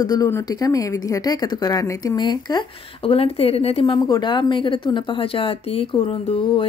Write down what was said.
සුදු ලුණු ටික මේ විදිහට එකතු කරන්න. ඉතින් මේක ඔයගලන්ට තේරෙන්නේ නැති මම ගොඩාක් මේකට 3-5 ජාති කුරුඳු ඔය.